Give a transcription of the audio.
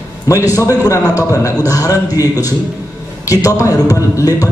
मैले सबै कुरामा तपाईँहरूलाई उदाहरण दिएको छु कि तपाईँहरूले पनि।